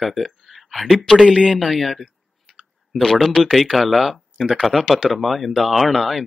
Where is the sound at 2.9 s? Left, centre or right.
Centre.